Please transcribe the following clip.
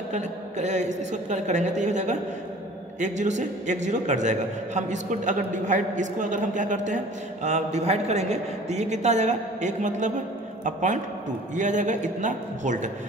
इसको करेंगे तो ये हो जाएगा 1 0 से 1 0 कट जाएगा। हम इसको अगर डिवाइड, इसको अगर हम क्या करते हैं डिवाइड करेंगे तो ये कितना आ जाएगा, एक मतलब 0.2, ये आ जाएगा इतना वोल्ट।